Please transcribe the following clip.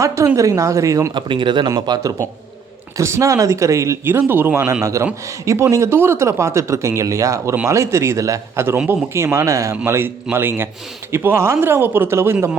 ஆற்றங்கரை நாகரிகம் அப்படிங்கிறத நம்ம பார்த்துருப்போம். கிருஷ்ணா நதிக்கரையில் இருந்து உருவான நகரம். இப்போ நீங்கள் தூரத்தில் பார்த்துட்டு இருக்கீங்க இல்லையா, ஒரு மலை தெரியுதுல்ல, அது ரொம்ப முக்கியமான மலைங்க. இப்போது ஆந்திராவை பொறுத்தளவு இந்த